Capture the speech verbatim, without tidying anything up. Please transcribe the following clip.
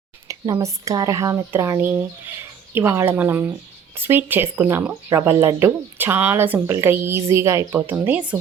నమస్కార మిత్రాణి. ఇవాళ మనం స్వీట్ చేసుకుందాము, రవ్వ లడ్డు. చాలా సింపుల్గా ఈజీగా అయిపోతుంది. సో.